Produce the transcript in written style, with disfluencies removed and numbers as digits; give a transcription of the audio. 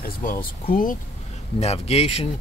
as well as cooled, navigation,